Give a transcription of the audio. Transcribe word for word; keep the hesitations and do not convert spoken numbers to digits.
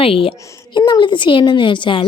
ചെയ്യുക. ഇനി നമ്മളിത് ചെയ്യേണ്ടതെന്ന് വെച്ചാൽ.